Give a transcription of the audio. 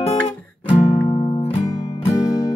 (no speech)